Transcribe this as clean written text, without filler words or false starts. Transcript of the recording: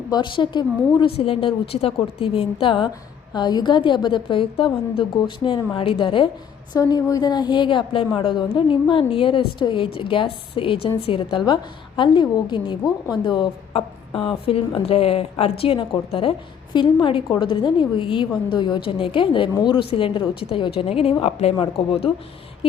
ವರ್ಷಕ್ಕೆ 3 ಸಿಲಿಂಡರ್ ಉಚಿತ ಕೊಡ್ತೀವಿ ಅಂತ ಯುಗಾದಿ ಹಬ್ಬದ ಪ್ರಯುಕ್ತ ಒಂದು ಘೋಷಣೆಯನ್ನು ಮಾಡಿದ್ದಾರೆ. ಸೊ ನೀವು ಇದನ್ನು ಹೇಗೆ ಅಪ್ಲೈ ಮಾಡೋದು ಅಂದರೆ, ನಿಮ್ಮ nearest gas agency ಇರುತ್ತಲ್ವ, ಅಲ್ಲಿ ಹೋಗಿ ನೀವು ಒಂದು ಫಿಲ್ಮ್ ಅಂದರೆ ಅರ್ಜಿಯನ್ನು ಕೊಡ್ತಾರೆ. ಫಿಲ್ ಮಾಡಿ ಕೊಡೋದ್ರಿಂದ ನೀವು ಈ ಒಂದು ಯೋಜನೆಗೆ, ಅಂದರೆ 3 ಸಿಲಿಂಡರ್ ಉಚಿತ ಯೋಜನೆಗೆ ನೀವು ಅಪ್ಲೈ ಮಾಡ್ಕೋಬೋದು.